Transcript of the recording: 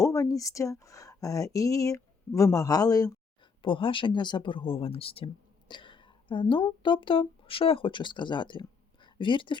І вимагали погашення заборгованості. Ну, тобто, що я хочу сказати? Вірте в